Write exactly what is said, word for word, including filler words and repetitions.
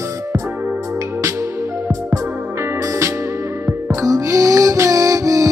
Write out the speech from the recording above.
Come here, baby.